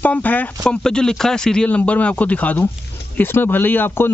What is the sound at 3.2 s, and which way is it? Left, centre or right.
Speech, left.